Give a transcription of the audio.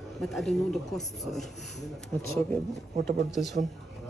But I don't know the cost, sir. It's okay. What about this one?